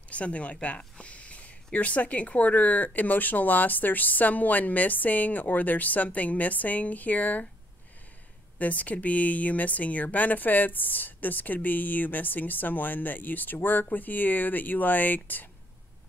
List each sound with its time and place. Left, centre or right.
0.1 s speech: left
8.5 s speech: left